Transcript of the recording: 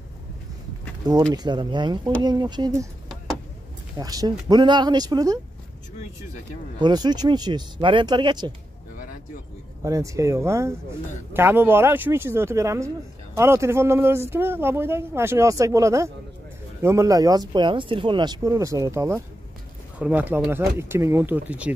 Dvorniklar ham yangi qo'yilganga o'xshaydi. Yaxshi. Buni narxi nechi pul edi? 3300 aka buni. Bunisi 3300. Variantlargachi? Variant yo'q bu. Variantga yo'q, ha? Kami bor, ha? 3300 dan o'tib beramizmi? Ana telefon nomerlaringiznikimi? Laboydagi? Mana shuni yozsak bo'ladi, ha? Nomerlar yozib qo'yamiz, telefonlashib ko'raverasizlar o'rtoqlar. Hurmatli obunachilar, 2014-yil.